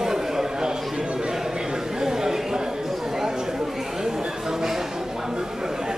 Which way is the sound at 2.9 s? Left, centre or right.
Centre.